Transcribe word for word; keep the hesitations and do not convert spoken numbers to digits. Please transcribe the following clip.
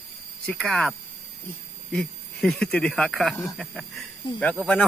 Sikat. Ih, itu dihakan. Aku.